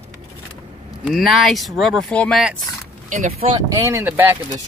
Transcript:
Nice rubber floor mats in the front and in the back of this.